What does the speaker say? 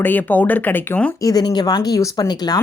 Powder கிடைக்கும். இது நீங்கள் வாங்கி யூஸ் பண்ணிக்கலாம்.